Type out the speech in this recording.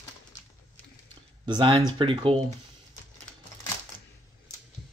Design's pretty cool.